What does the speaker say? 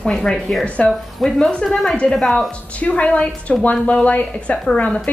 Point right here. So with most of them, I did about 2 highlights to 1 lowlight, except for around the